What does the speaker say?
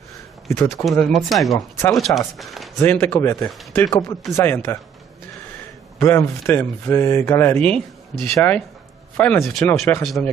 I to kurde mocnego. Cały czas. Zajęte kobiety. Tylko zajęte. Byłem w galerii dzisiaj. Fajna dziewczyna, uśmiecha się do mnie.